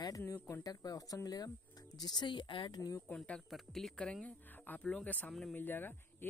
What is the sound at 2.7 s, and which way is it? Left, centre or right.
Speech, left.